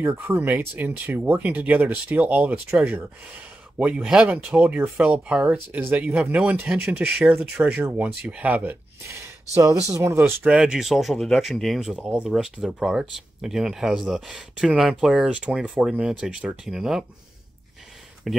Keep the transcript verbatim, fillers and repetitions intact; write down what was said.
Your crewmates into working together to steal all of its treasure. What you haven't told your fellow pirates is that you have no intention to share the treasure once you have it. So this is one of those strategy social deduction games with all the rest of their products. Again, it has the two to nine players, twenty to forty minutes, age thirteen and up. Again,